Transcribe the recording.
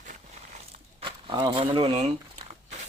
เอามาดูหนุน